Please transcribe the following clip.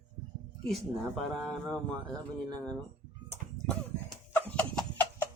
Kiss na para ano, sabi nila ano.